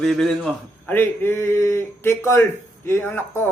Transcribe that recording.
Bibilin mo? Ali, di tikol, di anak ko.